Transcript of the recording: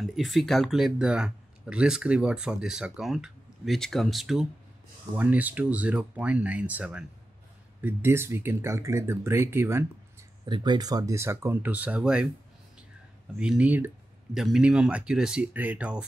And if we calculate the risk reward for this account, which comes to 1:0.97. With this, we can calculate the break even required for this account to survive. We need the minimum accuracy rate of